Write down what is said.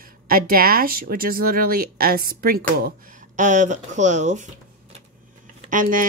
A dash, which is literally a sprinkle of clove. And then